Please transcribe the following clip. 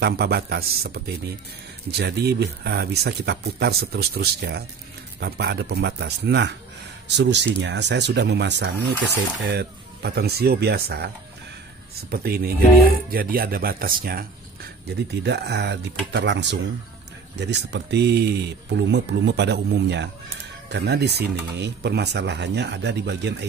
Tanpa batas seperti ini. Jadi bisa kita putar seterus-terusnya tanpa ada pembatas. Nah, solusinya saya sudah memasangi potensio biasa seperti ini. Jadi ada batasnya. Jadi tidak diputar langsung. Jadi seperti volume-volume pada umumnya. Karena di sini permasalahannya ada di bagian.